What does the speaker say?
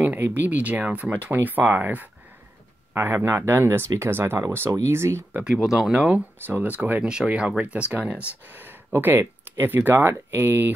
A BBJam from a 25. I have not done this because I thought it was so easy, but people don't know. So let's go ahead and show you how great this gun is. Okay, if you got a